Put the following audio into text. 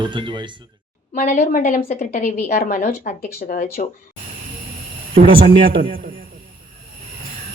75 വയസ്സ്. മണലൂർ മണ്ഡലം secretary VR Manoj അധ്യക്ഷത വഹിച്ചു. ഇവിടെ സണ്ണിയേട്ടൻ.